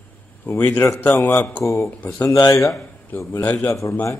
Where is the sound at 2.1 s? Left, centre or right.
Left.